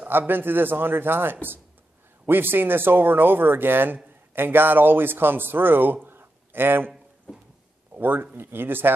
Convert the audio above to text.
I've been through this 100 times. We've seen this over and over again, and God always comes through, and you just have